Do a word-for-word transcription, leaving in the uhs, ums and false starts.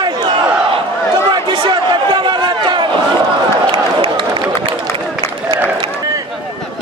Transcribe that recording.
Давай, десятка, давай, Наталья!